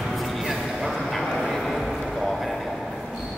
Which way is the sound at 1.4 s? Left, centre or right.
Centre.